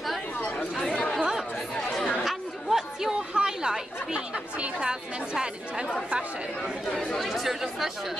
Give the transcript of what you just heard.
What? And what's your highlight been of 2010 in terms of fashion? In terms of fashion?